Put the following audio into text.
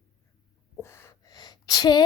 Ç.